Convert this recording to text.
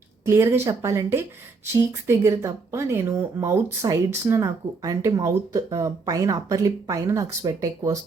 క్లియర్గా చెప్పాలంటే చీక్స్ దగ్గర తప్ప నేను మౌత్ సైడ్స్న నాకు, అంటే మౌత్ పైన అప్పర్ లిప్ పైన నాకు స్వెట్ ఎక్కువ వస్తుంది.